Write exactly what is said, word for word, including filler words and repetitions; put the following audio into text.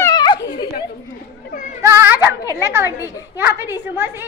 तो आज हम खेल रहे कबड्डी। यहाँ पे रिसु मौसी।